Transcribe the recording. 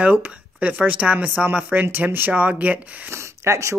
Hope. For the first time, I saw my friend Tim Shaw get actual.